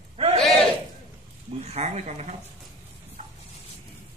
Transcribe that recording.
มือค้างไว้ก่อนนะครับ